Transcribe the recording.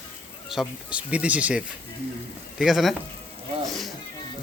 সব বিদেশি শেফ, ঠিক আছে না?